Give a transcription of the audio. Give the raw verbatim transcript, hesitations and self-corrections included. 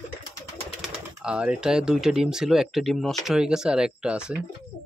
আর এটায় দুইটা ডিম ছিল, একটা ডিম নষ্ট হয়ে গেছে আর একটা আছে।